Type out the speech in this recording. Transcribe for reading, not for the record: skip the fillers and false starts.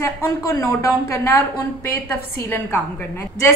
हैं उनको note down करना है और उन पे तफसीलन काम करना है। जैसे।